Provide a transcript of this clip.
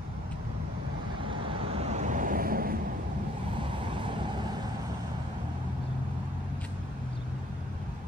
(no speech)